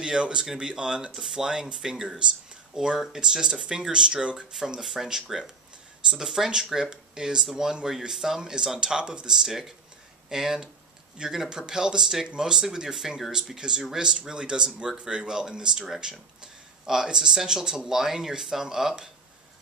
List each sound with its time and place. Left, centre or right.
0.0 s speech: right
4.8 s speech: centre
9.3 s speech: centre
16.8 s speech: centre